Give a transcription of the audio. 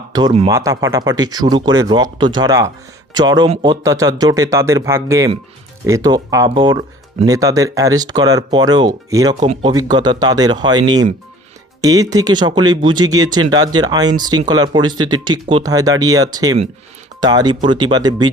মারধর, মাথা ফাটাফাটি শুরু করে রক্ত ঝরা, চরম অত্যাচার জোটে তাদের ভাগ্যে। এ তো আবর নেতাদের অ্যারেস্ট করার পরেও এরকম অভিজ্ঞতা তাদের হয়নি। এ থেকে সকলেই বুঝে গিয়েছেন রাজ্যের আইন শৃঙ্খলার পরিস্থিতি ঠিক কোথায় দাঁড়িয়ে আছে। তারই প্রতিবাদে।